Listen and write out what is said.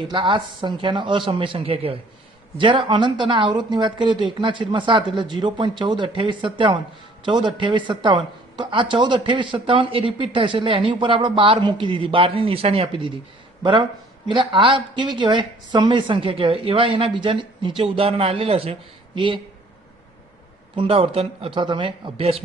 એટલે આ સંખ્યાનો અસમય સંખ્યા કહેવાય. જ્યારે અનંતના આવૃતની વાત કરીએ તો 1ના છેદમાં 7 એટલે 0.142857, 142857. તો આ 142857 એ રિપીટ થાય છે, એટલે એની ઉપર આપણે 12 મૂકી દીધી, 12ની નિશાની આપી દીધી, બરાબર? એટલે આ કેવી કહેવાય? સમય સંખ્યા કહેવાય. એવા એના બીજા નીચે ઉદાહરણ આલેલા છે, એ પુનરાવર્તન અથવા તમે અભ્યાસ.